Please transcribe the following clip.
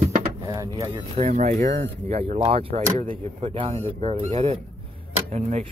And you got your trim right here. You got your logs right here that you put down and just barely hit it. And make